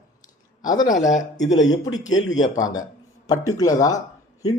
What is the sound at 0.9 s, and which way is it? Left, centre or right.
Speech, left.